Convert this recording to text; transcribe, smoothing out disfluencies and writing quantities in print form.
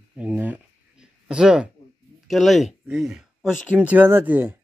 Ine. Asa, kelai. Oshikimthi vana ti.